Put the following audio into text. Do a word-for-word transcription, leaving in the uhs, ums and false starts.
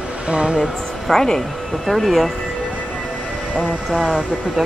And it's Friday, the thirtieth, at uh, the production.